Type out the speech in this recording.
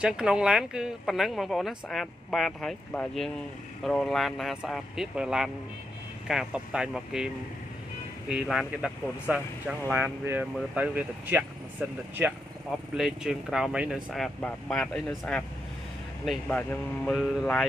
ចឹងក្នុងឡានគឺប៉ុណ្ណឹងបងប្អូនណាស្អាតបាតហើយបាទយើងរកឡានណាស្អាតទៀតបើឡានការតុបតែងមកគេឡានគេដឹកកូនសិស្សអញ្ចឹងឡានវាមើលទៅវាត្រជាក់ម៉ាស៊ីនត្រជាក់ប្រអប់លេខជើងក្រោមអីនៅស្អាតបាទបាតអីនៅស្អាតនេះបាទខ្ញុំមើល live។